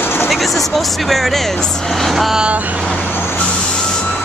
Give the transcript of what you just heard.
I think this is supposed to be where it is.